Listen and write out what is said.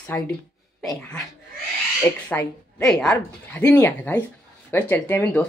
Side यार, एक side, अरे यार याद ही नहीं आ रहा गाइस। गाइस चलते हैं दोस्त।